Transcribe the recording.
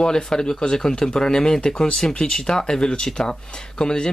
Vuole fare due cose contemporaneamente con semplicità e velocità, come ad esempio.